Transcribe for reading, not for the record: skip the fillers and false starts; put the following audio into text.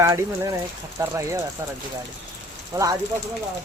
गाडी म्हणलं नाही, खतरनाक आहे सरांची गाडी. मला आधीपासूनच आवडते.